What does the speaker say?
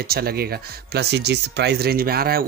अच्छा लगेगा। प्लस ये जिस प्राइस रेंज में आ रहा है।